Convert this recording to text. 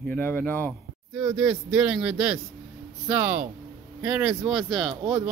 You never know. Do this, dealing with this. So here is was the old